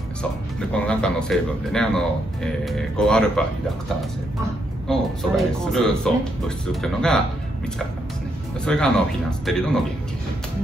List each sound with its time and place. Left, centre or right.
0.2 s speech: centre
4.8 s speech: centre
8.6 s speech: centre